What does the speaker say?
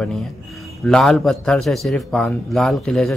बनी है। लाल पत्थर से सिर्फ लाल किले से।